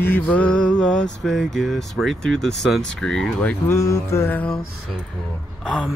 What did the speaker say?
Viva Las Vegas, right through the sunscreen. Like, what the hell? So cool.